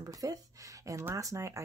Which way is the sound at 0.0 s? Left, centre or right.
Right.